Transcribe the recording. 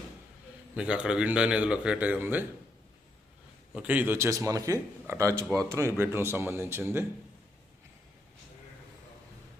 మీకు అక్కడ విండో అనేది లొకేట్ అయి ఉంది. ఓకే, ఇది వచ్చేసి మనకి అటాచ్ బాత్రూమ్, ఈ బెడ్రూమ్ సంబంధించింది.